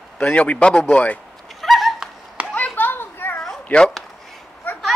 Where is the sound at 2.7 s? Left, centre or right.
Left.